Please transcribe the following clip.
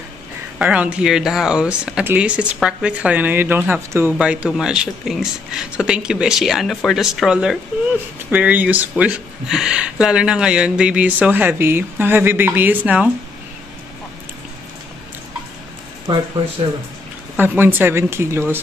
Around here, the house. At least it's practical, you don't have to buy too much things. So thank you, Beshi Anna, for the stroller. Very useful. Lalo na ngayon, baby is so heavy. How heavy baby is now? 5.7. 5.7 kilos.